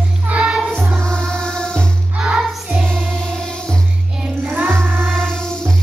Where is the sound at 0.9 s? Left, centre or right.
Centre.